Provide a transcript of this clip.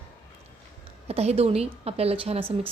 आता हे दोन्ही आपल्याला छान असं मिक्स.